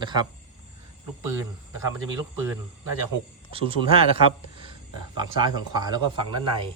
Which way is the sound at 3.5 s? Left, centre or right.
Centre.